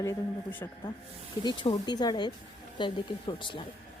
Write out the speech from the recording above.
तुम्ही बघू शकता किती छोटी झाड आहेत, तर देखील फ्रुट्स लागले.